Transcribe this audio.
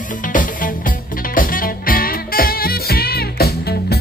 (no speech)